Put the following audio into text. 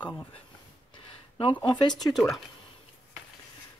Comme on veut. Donc on fait ce tuto là.